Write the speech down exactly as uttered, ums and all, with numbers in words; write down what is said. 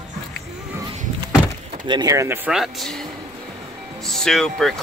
And then here in the front, super